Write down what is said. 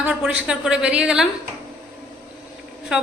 ঘর পরিষ্কার করে বেরিয়ে গেলাম। সব।